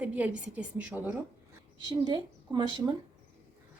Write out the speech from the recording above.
Bir elbise kesmiş olurum. Şimdi kumaşımın